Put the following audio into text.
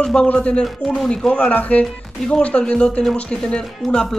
Vamos a tener un único garaje y como estás viendo tenemos que tener una